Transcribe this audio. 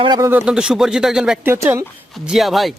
আপনাদের অত্যন্ত সুপরিচিত একজন ব্যক্তি হচ্ছেন জিয়া ভাই।